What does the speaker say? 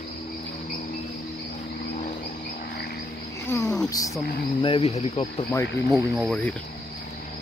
Some Navy helicopter might be moving over here.